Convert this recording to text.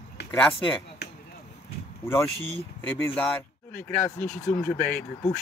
Krásně. U další ryby zdar. To nejkrásnější, co může být, vypouští.